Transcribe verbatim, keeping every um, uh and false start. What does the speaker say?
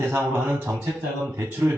대상으로 하는 정책자금 대출을.